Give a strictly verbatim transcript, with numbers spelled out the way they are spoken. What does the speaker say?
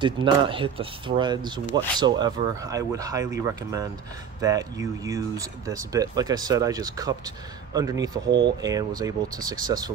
Did not hit the threads whatsoever. I would highly recommend that you use this bit. Like I said, I just cupped underneath the hole and was able to successfully